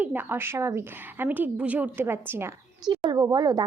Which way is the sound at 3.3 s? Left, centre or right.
Right.